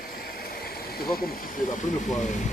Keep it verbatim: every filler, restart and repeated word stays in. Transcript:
Je te vois comme si c'est la première fois.